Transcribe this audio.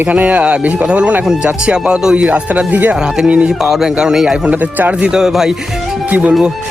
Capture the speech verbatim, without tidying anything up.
এখানে আহ, বেশি কথা বলবো না, এখন যাচ্ছি আপাতত ওই রাস্তাটার দিকে। আর হাতে নিয়ে নিয়েছি পাওয়ার ব্যাংক, কারণ এই আইফোনটাতে চার্জ দিতে হবে ভাই, কি বলবো।